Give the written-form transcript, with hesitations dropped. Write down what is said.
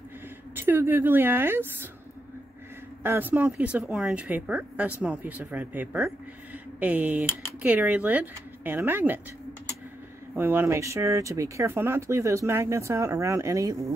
Two googly eyes, a small piece of orange paper, a small piece of red paper, a Gatorade lid, and a magnet. And we want to make sure to be careful not to leave those magnets out around any